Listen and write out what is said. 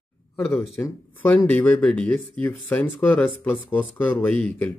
അടുത്ത question, find dy by dx if sine square x plus cos square y equal.